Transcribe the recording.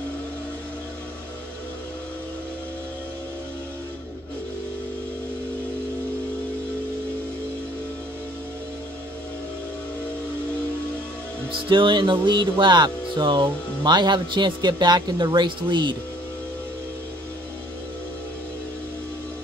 I'm still in the lead lap, so might have a chance to get back in the race lead.